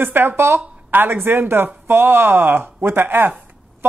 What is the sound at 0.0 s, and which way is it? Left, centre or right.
Speech, right.